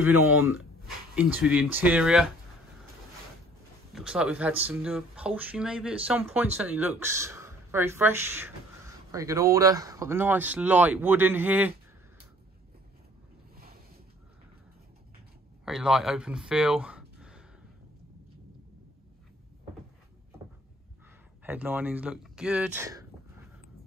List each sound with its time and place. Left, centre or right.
0.0 s speech: centre
3.9 s speech: centre
15.6 s speech: centre
21.5 s speech: centre